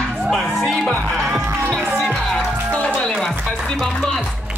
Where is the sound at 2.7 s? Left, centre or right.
Left.